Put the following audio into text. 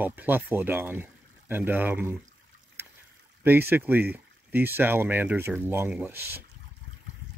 Called Plethodon. And basically, these salamanders are lungless.